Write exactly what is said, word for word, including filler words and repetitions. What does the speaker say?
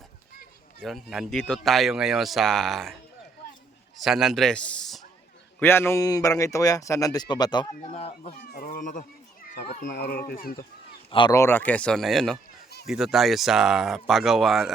Yun, nandito tayo ngayon sa San Andres. Kuya, anong barangay ito, kuya? San Andres pa ba to? Hindi na, boss. Aurora na to. Sakop na ng Aurora Quezon to. Aurora, Quezon. Ayun, no? Dito tayo sa Pagawa.